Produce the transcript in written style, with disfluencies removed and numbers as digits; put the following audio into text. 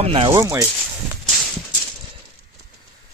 Now, won't we?